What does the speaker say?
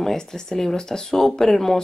Maestra. Este libro está súper hermoso.